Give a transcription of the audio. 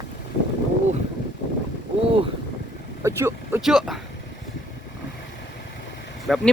โอ้ โอ้ อะเชอะ อะเชอะ แบบน